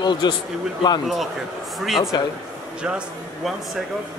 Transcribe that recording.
Will just It will be land. Blocked, freeze. Okay. Just 1 second.